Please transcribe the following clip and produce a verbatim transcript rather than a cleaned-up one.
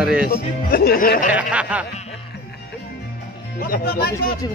Riz.